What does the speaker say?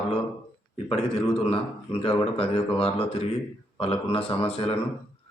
ఇప్పటికీ తిరుగుతున్నా, ఇంకా కూడా ప్రతి ఒక్క వార్డులో తిరిగి వాళ్ళకున్న సమస్యలను.